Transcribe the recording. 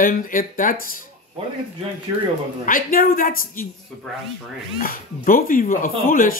And it that's... Why do they get the giant Cheerio above the ring? I know that's... It's the brass ring. Both of you are foolish.